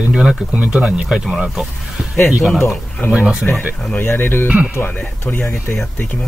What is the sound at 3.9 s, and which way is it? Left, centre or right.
Speech, left.